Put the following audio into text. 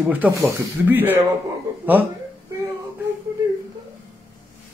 Šta plakati? Biće. Nema plakati. A? Nema plakati ništa.